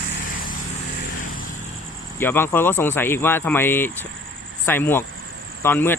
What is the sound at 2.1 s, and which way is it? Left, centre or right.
Speech, centre.